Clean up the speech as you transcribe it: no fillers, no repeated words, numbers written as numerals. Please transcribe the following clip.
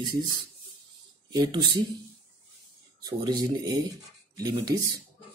This is A to C. So origin A, limit is.